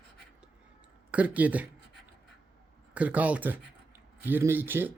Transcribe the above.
47, 46, 22.